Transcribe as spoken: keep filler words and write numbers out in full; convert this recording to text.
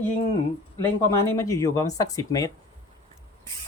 ยิงเล็งประมาณนี้มันอยู่อยู่ประมาณสักสิบเมตร